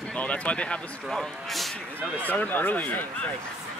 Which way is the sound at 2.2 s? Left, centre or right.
Left.